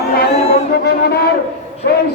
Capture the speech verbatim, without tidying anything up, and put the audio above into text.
বন্ধুগণ আমার, সেই।